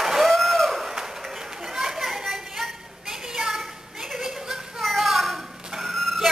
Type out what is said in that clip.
And I've got an idea. Maybe we could look for,